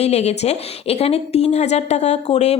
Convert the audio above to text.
লেগেছে। এখানে 3000 টাকা করে।